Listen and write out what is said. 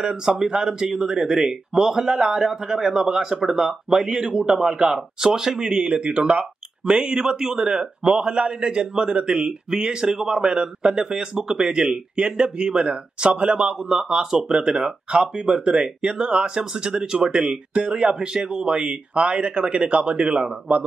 സംവിധാനം ചെയ്യുന്നതിനെതിരെ മോഹൻലാൽ ആരാധകർ എന്ന് അവകാശപ്പെടുന്ന വലിയൊരു കൂട്ടം ആൾക്കാർ സോഷ്യൽ മീഡിയയിലെത്തിയിട്ടുണ്ട്. മെയ് 21-ന് മോഹൻലാലിന്റെ ജന്മദിനത്തിൽ VA Sreekumar Menon തന്റെ ഫേസ്ബുക്ക് പേജിൽ എന്റെ ഭീമന് സഫലമാകുന്ന ആ സ്വപ്നത്തിന് ഹാപ്പി ബർത്ത്ഡേ എന്ന് ആശംസിച്ചതിന് ചുവട്ടിൽ തെറി അഭിഷേകവുമായി ആയിരക്കണക്കിന് കമന്റുകളാണ് വന്നത്.